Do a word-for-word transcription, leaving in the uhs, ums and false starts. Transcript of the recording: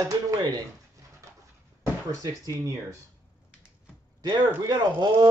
I've been waiting for sixteen years. Derek, we got a whole